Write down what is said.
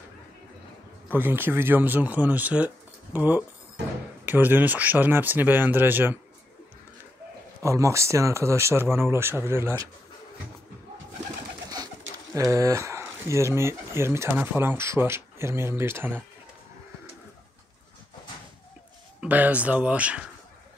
Bugünkü videomuzun konusu bu gördüğünüz kuşların hepsini beğendireceğim. Almak isteyen arkadaşlar bana ulaşabilirler. 20 tane falan kuş var. 20-21 tane. Beyaz da var.